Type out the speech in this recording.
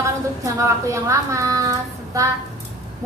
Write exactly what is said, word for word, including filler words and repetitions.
Untuk jangka waktu yang lama serta.